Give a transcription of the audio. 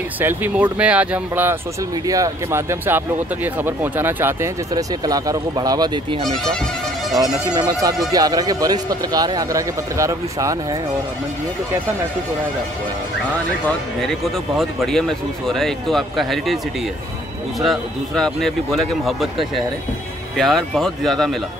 Selfie mode में आज हम बड़ा सोशल मीडिया के माध्यम से आप लोगों तक ये खबर पहुंचाना चाहते हैं, जिस तरह से कलाकारों को बढ़ावा देती हैं हमेशा। नसीम अहमद साहब जो कि आगरा के वरिष्ठ पत्रकार हैं, आगरा के पत्रकारों की शान हैं और अमन जी हैं, तो कैसा महसूस हो रहा है आपको? हाँ नहीं, बहुत, मेरे को तो बहुत बढ़िया महसूस हो रहा है। एक तो आपका हेरिटेज सिटी है, दूसरा आपने अभी बोला कि मोहब्बत का शहर है, प्यार बहुत ज़्यादा मिला।